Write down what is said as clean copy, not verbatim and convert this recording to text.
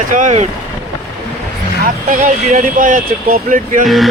8 টাকায় বিরিয়ানি পাওয়া যাচ্ছে, কপলেট বিরিয়ানি।